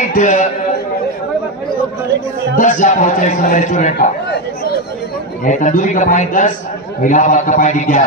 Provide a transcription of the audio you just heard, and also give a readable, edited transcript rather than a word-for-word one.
10 जा पहुंचा इस समय रेस्टोरेंट का। यह तंदूरी का पॉइंट 10, इलाहाबाद का पॉइंट 11।